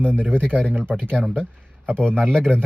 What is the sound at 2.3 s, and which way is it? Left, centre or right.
Speech, centre.